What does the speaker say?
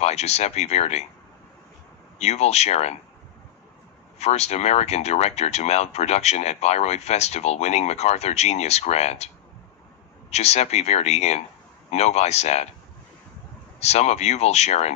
By Giuseppe Verdi. Yuval Sharon. First American director to mount production at Bayreuth Festival, winning MacArthur Genius Grant. Giuseppe Verdi in Novi Sad. Some of Yuval Sharon.